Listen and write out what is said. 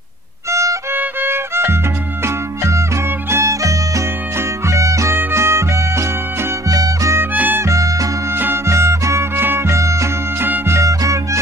(no speech)